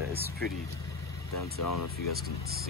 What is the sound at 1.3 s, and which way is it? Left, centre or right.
Speech, left.